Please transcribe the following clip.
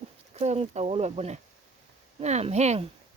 เครื่องโตโลดพุ่นน่ะ งามแฮง